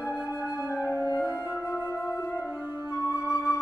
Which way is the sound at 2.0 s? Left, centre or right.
Left.